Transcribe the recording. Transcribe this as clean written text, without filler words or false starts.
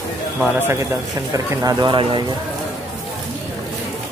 महाराष्ट्र के दर्शन करके नाथद्वारा आ जाएंगे।